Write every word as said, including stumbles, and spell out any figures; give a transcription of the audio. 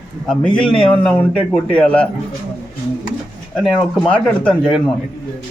ఆ మిగిలిన ఏమన్నా ఉంటే కొట్టేయాలా? నేను ఒక్క మాట అడుగుతాను జగన్మోహన్ రెడ్డి.